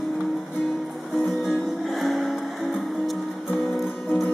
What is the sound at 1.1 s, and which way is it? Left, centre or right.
Music, centre.